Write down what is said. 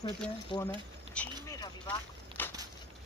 लेते हैं कौन है। चीन में रविवार।